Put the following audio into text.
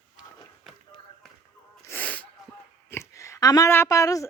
আমার আপার।